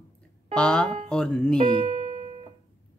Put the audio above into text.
पा और नी।